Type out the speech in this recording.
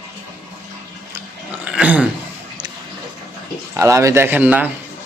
আর আমি দেখেন না।